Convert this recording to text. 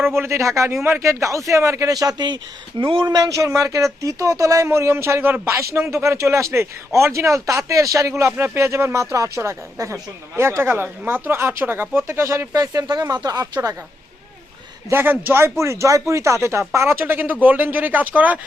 বলে দিই, Dhaka new market Gausia মার্কেটের সাথেই নূর ম্যানশন মার্কেটের তৃতীয় তলায় মরিয়ম শাড়িঘর 22 নং দোকানে চলে আসলে অরিজিনাল তাঁতের শাড়িগুলো আপনারা পেয়ে যাবেন মাত্র 800 টাকায়। দেখেন এই একটা কালার মাত্র 800 টাকা। প্রত্যেকটা শাড়ির প্রাইস সেম থাকে, মাত্র 800 টাকা। দেখেন জয়পুরি, জয়পুরি তাঁত, এটা পাড়াচলটা কিন্তু গোল্ডেন জরি কাজ করা।